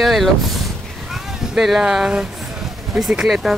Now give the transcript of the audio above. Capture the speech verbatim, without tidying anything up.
De los de las bicicletas.